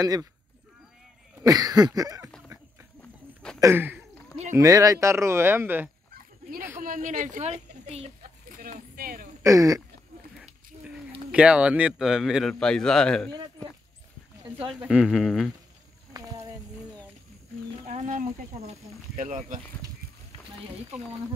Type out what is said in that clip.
Mira, ahí está Rubén, ve. Mira cómo mira el sol. Sí. Grosero. Qué bonito se mira el paisaje. Mira, tío. El sol, ve. Ah, no, muchacha lo va a traer. ¿Qué lo va a traer? Ahí, ¿cómo van a hacer?